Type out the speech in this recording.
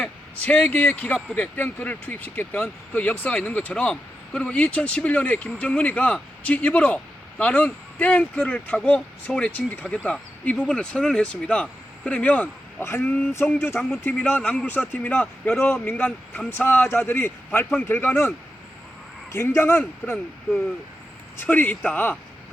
세 개의 기갑부대 탱크를 투입시켰던 그 역사가 있는 것처럼, 그리고 2011년에 김정은이가 지 입으로 나는 탱크를 타고 서울에 진격하겠다, 이 부분을 선언을 했습니다. 그러면 한성주 장군팀이나 남굴사팀이나 여러 민간 탐사자들이 발표한 결과는 굉장한 그런 그 철이 있다.